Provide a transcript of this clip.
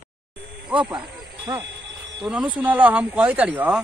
ओ पा। हां। तो ननु सुनल हम कही तारी।